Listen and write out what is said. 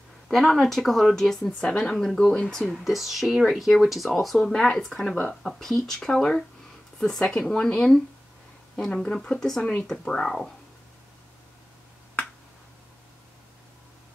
Then on a Chikuhodo GSN7, I'm going to go into this shade right here, which is also a matte. It's kind of a peach color. It's the second one in. And I'm going to put this underneath the brow.